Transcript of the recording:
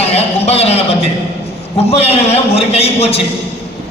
கும்பகர்ணனை பற்றி. கும்பகர்ணனை ஒரு கை போச்சு.